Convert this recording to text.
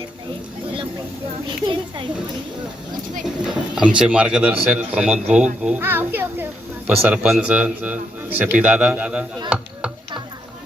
आमचे मार्गदर्शक प्रमोद भाऊ, उपसरपंच शफीदादा.